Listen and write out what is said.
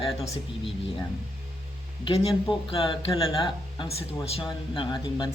Etong si PBBM. Ganyan po kalala ang sitwasyon ng ating bansa.